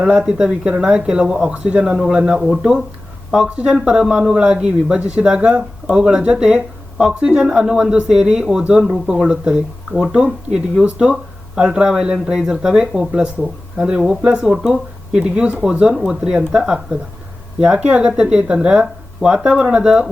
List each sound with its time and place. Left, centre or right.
0.0 s speech: centre
9.2 s speech: centre